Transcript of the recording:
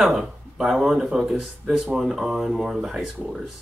Hello, but I wanted to focus this one on more of the high schoolers.